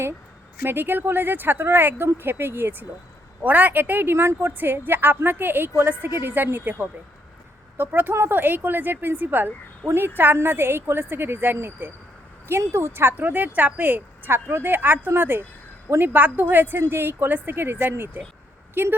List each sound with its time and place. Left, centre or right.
0.6 s speech: right
3.4 s a woman's voice: right
12.5 s speech: right